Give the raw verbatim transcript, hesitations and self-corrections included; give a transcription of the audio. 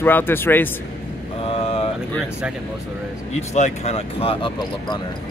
Throughout this race? Uh, I think we were in second most of the race. Each leg kind of caught up a runner.